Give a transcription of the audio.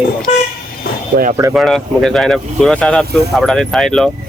ભાઈ, આપણે પણ મુકેશભાઈને પૂરો સાથ આપશું, આપણાથી થાય એટલો.